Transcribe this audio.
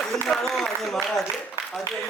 இருந்தாலும் அது மாறாது. அது.